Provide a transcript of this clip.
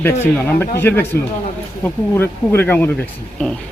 Vaccine loan. আমরা কিসের vaccine loan? তো কুকুরে কামড়ের ভ্যাকসিন।